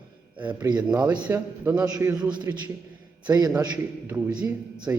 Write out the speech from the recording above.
Приєдналися до нашої зустрічі. Це є наші друзі, це